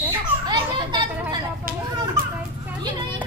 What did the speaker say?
अशा प्रकारे हा टॉप आहे. प्राइस काय?